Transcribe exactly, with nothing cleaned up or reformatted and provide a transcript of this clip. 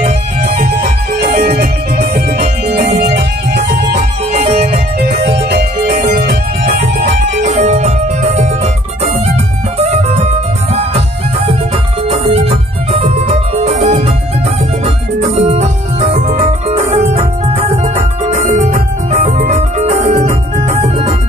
(no speech)